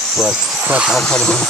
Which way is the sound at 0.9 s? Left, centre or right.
Centre.